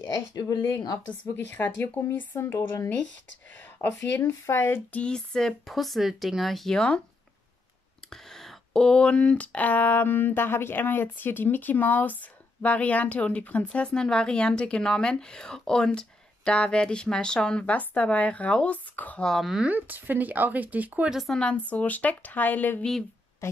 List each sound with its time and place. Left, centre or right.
0.3 s speech: left
1.0 s speech: left
5.0 s speech: centre
8.1 s speech: centre; by 19.2 s left
19.6 s speech: right
21.1 s speech: centre
21.4 s speech: centre
23.4 s a woman's voice: left